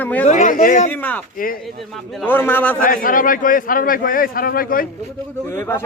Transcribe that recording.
তোর মা বাবা। সারার ভাই কই? সারার ভাই কই? এই সারার ভাই কই?